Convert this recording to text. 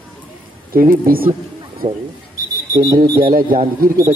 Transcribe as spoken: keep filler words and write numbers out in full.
K V B C sorry Kendriya Vidyalaya Janjgir के बच्चे।